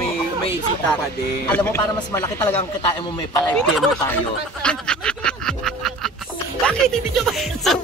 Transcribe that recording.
May kita ka din. Alam mo, para mas malaki talaga ang kitain mo, may pa-live demo tayo. Bakit hindi nyo ba?